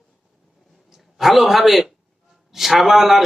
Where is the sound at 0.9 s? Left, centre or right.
Centre.